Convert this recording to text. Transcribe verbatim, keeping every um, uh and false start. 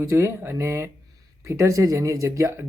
જોઈએ અને ફિટર છે જેની જગ્યા.